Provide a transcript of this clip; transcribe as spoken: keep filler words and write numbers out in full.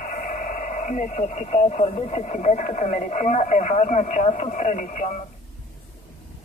Днес в Китай твърдят, че тибетската медицина е важна част от традиционната.